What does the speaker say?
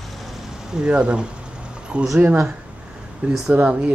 Рядом Кужина, ресторан.